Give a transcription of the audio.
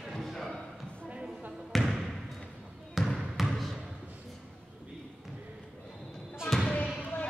Come on, Bree.